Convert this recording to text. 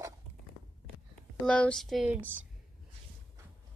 Lowe's Foods.